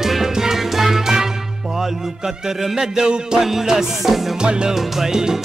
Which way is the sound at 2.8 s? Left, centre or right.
Right.